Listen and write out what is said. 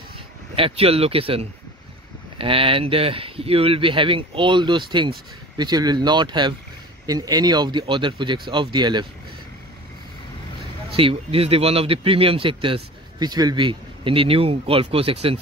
Actual location, and you will be having all those things which you will not have in any of the other projects of DLF. See, this is the one of the premium sectors which will be in the new golf course extension.